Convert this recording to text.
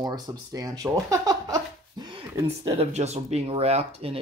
More substantial. Instead of just being wrapped in